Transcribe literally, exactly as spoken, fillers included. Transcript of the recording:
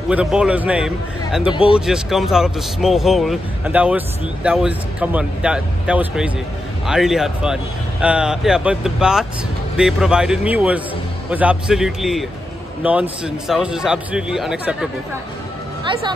With a bowler's name, and the ball just comes out of the small hole, and that was that was come on, that that was crazy. I really had fun. Uh, yeah, but the bat they provided me was was absolutely nonsense. That was just absolutely unacceptable. Hi, Sam.